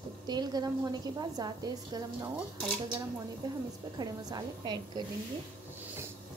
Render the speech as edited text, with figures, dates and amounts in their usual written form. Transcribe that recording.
तो तेल गरम होने के बाद, ज़्यादा तेज़ गरम ना हो, हल्का गरम होने पे हम इस पर खड़े मसाले ऐड कर देंगे।